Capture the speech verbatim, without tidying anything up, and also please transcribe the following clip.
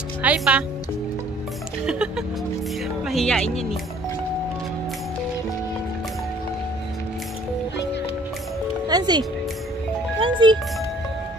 Hi pa! Mahiyain yan eh. Nancy! Nancy!